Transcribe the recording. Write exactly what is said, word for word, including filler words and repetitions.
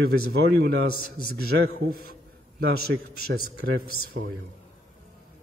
Wyzwolił nas z grzechów naszych przez krew swoją.